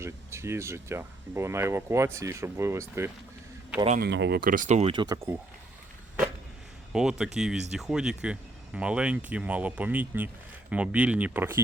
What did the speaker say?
Чиєсь життя. Бо на евакуації, щоб вивезти пораненого, використовують отаку. Отакі віздіходики, маленькі, малопомітні, мобільні, прохідні.